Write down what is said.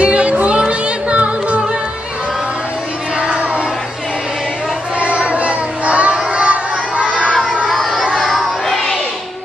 Pouring on the rain.